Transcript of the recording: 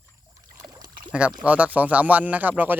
นะครับเราตัก2-3 วันนะครับ เราก็จะ